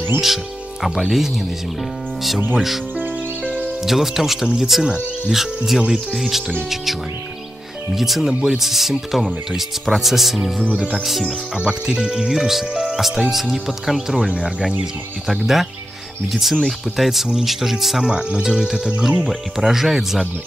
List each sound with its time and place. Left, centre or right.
0.8 s speech: centre
2.5 s speech: centre
3.8 s speech: centre
7.9 s speech: centre
10.7 s speech: centre
11.1 s speech: centre